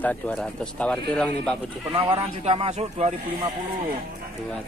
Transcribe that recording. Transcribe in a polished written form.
200 tawar piro ini, Pak Budi? Penawaran sudah masuk 2050.